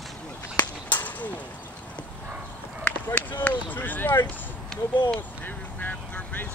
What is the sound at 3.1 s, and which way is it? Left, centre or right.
Speech, left.